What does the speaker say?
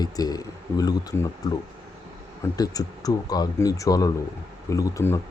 అయితే వెలుగుతున్నట్లు, అంటే చుట్టూ ఒక అగ్ని జ్వాలలు వెలుగుతున్నట్లు.